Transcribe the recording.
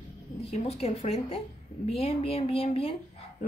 Dijimos que al frente, bien, bien, bien, bien.